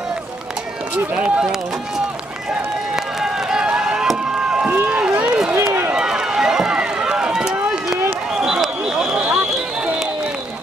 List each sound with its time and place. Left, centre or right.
1.1 s speech: centre
3.2 s run: centre
4.6 s run: centre
5.6 s run: right
5.9 s run: centre
8.4 s a sound: centre